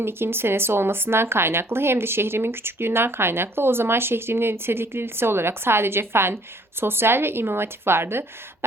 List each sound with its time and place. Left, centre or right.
0.0 s speech: right